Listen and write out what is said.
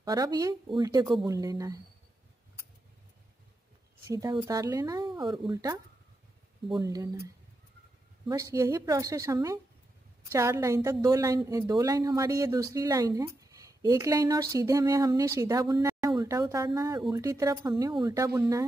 और अब ये उल्टे को बुन लेना है, सीधा उतार लेना है और उल्टा बुन लेना है। बस यही प्रोसेस हमें 4 लाइन तक, दो लाइन हमारी ये दूसरी लाइन है, एक लाइन और सीधे में हमने सीधा बुनना है, उल्टा उतारना है, और उल्टी तरफ हमने उल्टा बुनना है।